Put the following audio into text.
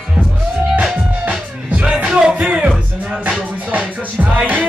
Let's go, Kyiv!